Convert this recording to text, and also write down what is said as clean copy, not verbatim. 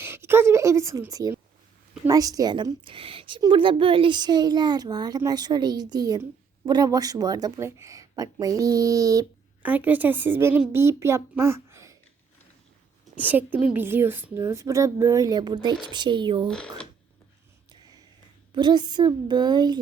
İlk önce bir evi tanıtayım. Başlayalım. Şimdi burada böyle şeyler var. Hemen şöyle gideyim. Bura boş bu arada. Buraya bakmayın. Bip. Arkadaşlar, siz benim bip yapma şeklimi biliyorsunuz. Bura böyle. Burada hiçbir şey yok. Burası böyle.